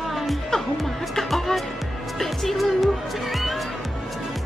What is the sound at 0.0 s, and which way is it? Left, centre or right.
Music, centre.